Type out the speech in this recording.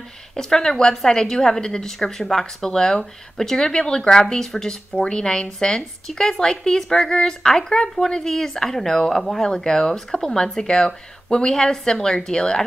It's from their website. I do have it in the description box below, but you're going to be able to grab these for just 49 cents. Do you guys like these burgers? I grabbed one of these, I don't know, a while ago. It was a couple months ago when we had a similar deal. I